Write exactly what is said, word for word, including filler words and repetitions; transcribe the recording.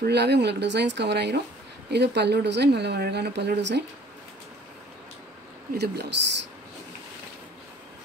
ஃபுல்லாகவே உங்களுக்கு designs cover ஆயிரும். இது பல்லு டிசைன், நல்ல அழகான பல்லு டிசைன். இது ப்ளவுஸ்.